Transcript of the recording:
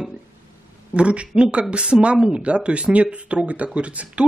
Ну, как бы самому, да, то есть нет строгой такой рецептуры.